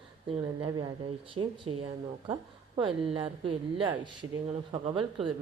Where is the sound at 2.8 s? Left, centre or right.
Right.